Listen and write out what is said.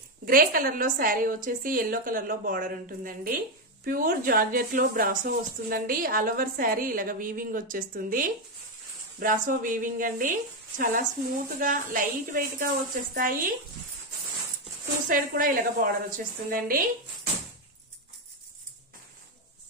Grey colour లో శారీ వచ్చేసి yellow colour లో బార్డర్ ఉంటుందండి. ప్యూర్ జార్జెట్ లో బ్రాసో వస్తుందండి. ఆల్ ఓవర్ శారీ ఇలాగ వీవింగ్ వచ్చేస్తుంది. బ్రాసో వీవింగ్ అండి. చాలా స్మూత్ గా లైట్ వెయిట్ గా వచ్చేస్తాయి. టూ సైడ్ కూడా ఇలాగ బార్డర్ వచ్చేస్తుందండి.